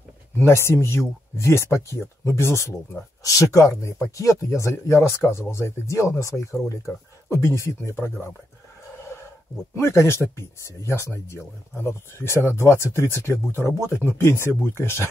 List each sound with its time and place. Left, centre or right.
0.4 s speech: left
9.8 s speech: left